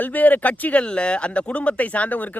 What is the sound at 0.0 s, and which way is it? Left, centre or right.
Speech, left.